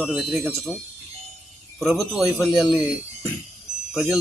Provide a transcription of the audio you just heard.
వ్యతిరేకించడం, ప్రభుత్వ వైఫల్యాల్ని ప్రజల.